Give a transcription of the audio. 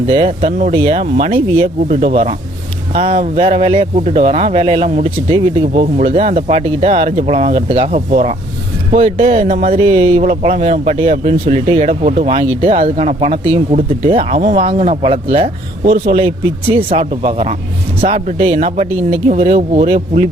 தன்னுடைய மனைவியை கூட்டுட்டு வரான். வேறு வேலையை கூட்டுட்டு வரான். வேலையெல்லாம் முடிச்சுட்டு வீட்டுக்கு போகும்பொழுது அந்த பாட்டிக்கிட்ட ஆரஞ்சு பழம் வாங்குறதுக்காக போகிறான். போயிட்டு இந்த மாதிரி இவ்வளோ பழம் வேணும் பாட்டி அப்படின்னு சொல்லிட்டு எடை போட்டு வாங்கிட்டு அதுக்கான பணத்தையும் கொடுத்துட்டு அவன் வாங்கின பழத்தில் ஒரு சொலையை பிச்சு சாப்பிட்டு பார்க்குறான். சாப்பிட்டுட்டு என்ன பாட்டி இன்றைக்கும் ஒரே புளி.